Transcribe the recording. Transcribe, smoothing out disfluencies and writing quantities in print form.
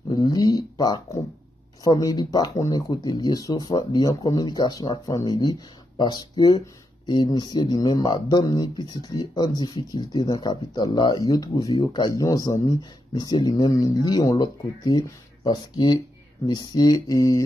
Li pa fanmi li pa konnen kote li ye sof li an kominikasyon ak fanmi li paske e misye li menm madanm ni pitit li an difikilte nan kapital la, yo twouve yo kay yon zanmi, misye li menm li yon lòt kote paske misye e.